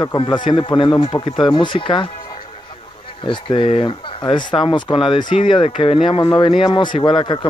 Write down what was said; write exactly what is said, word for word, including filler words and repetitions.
Complaciendo y poniendo un poquito de música. Este, a veces estábamos con la desidia de que veníamos, no veníamos, igual acá con